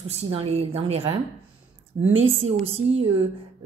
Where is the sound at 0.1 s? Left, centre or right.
Right.